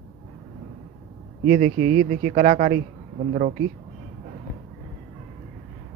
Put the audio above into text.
ये देखिए, ये देखिए कलाकारी बंदरों की।